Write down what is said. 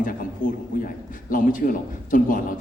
จากคำพูดของผู้ใหญ่ เราไม่เชื่อหรอกจนกว่าเรา